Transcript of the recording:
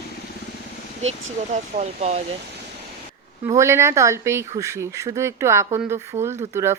দেখছি কোথায় ফল পাওয়া যায়। ভোলেনাথ অল্পেই খুশি, শুধু একটু আকন্দ ফুল, ধুতুরা।